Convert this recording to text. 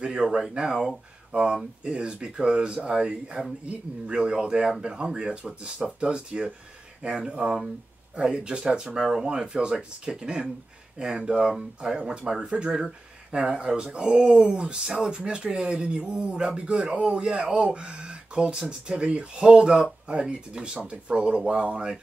Video right now is because I haven't eaten really all day. I haven't been hungry. That's what this stuff does to you. And I just had some marijuana. It feels like it's kicking in. And I went to my refrigerator and I was like, oh, salad from yesterday I didn't eat. Ooh, that'd be good. Oh, yeah. Oh, cold sensitivity. Hold up. I need to do something for a little while. And I